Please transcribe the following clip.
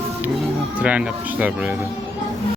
Tren yapmışlar buraya da.